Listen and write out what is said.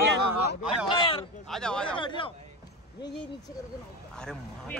अरे.